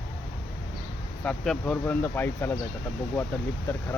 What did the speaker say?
सातव्या फ्लोअरपर्यंत पायी चालत जायचं. आता बघू, आता लिफ्ट तर खराब.